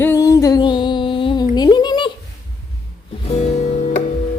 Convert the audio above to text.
ดึงดึง นี่นี่นี่นี่